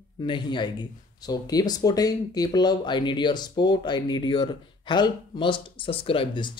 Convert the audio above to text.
नहीं आएगी। So keep supporting, keep love. I need your support, I need your help, must subscribe this.